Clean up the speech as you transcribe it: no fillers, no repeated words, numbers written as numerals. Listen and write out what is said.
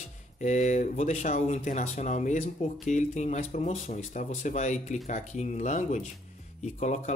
Vou deixar o internacional mesmo porque ele tem mais promoções, tá? Você vai clicar aqui em Language e coloca.